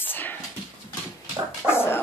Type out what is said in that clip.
So.